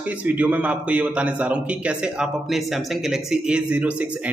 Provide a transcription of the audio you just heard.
इस वीडियो में मैं आपको ये बताने जा रहा हूँ कि कैसे आप अपने Samsung Galaxy A06।